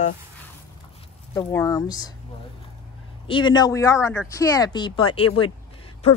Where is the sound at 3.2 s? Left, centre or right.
Centre.